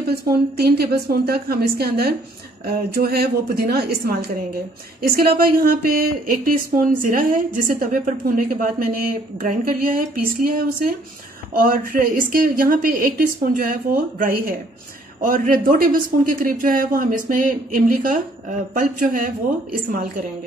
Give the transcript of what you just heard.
3 tablespoon तक हम इसके अंदर जो है वो पुदीना इस्तेमाल करेंगे। इसके अलावा यहाँ पे 1 टीस्पून ज़ीरा है, जिसे तवे पर भूनने के बाद मैंने ग्राइंड कर लिया है, पीस लिया है उसे। और इसके यहाँ पे 1 टीस्पून जो है वो राई है और 2 टेबलस्पून के करीब जो है वो हम इसमें इमली का पल्प जो है वो इस्तेमाल करेंगे।